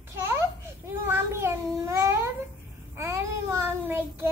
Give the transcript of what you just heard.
Okay, we want to be a nerd and we want to make.